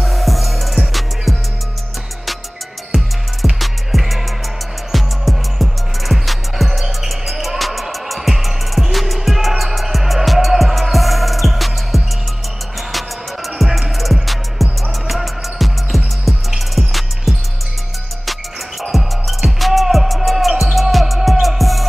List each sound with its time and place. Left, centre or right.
0.0 s music: centre
3.5 s music: centre
13.7 s music: centre